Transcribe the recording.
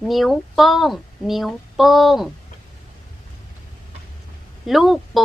นิ้วโป้ง นิ้วโป้ง ลูกโป